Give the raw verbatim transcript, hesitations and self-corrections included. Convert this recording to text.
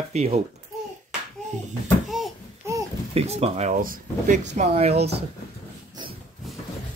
Happy Hope. Big smiles. Big smiles.